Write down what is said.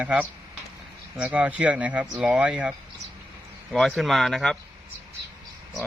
นะครับ แล้วก็เชือกนะครับร้อยครับ ร้อยขึ้นมานะครับ